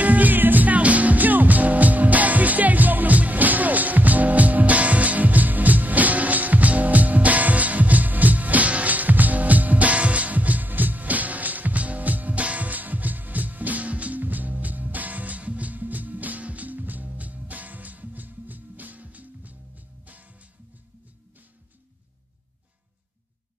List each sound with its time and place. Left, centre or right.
0.0 s music: right